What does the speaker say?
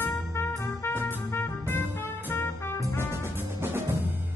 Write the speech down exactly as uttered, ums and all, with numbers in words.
(no speech)